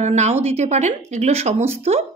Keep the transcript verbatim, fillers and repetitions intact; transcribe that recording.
নাও দিতে পারেন। এগুলো সমস্ত।